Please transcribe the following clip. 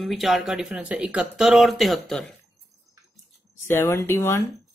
भी 4 का डिफरेंस है। 71 और 73, 71।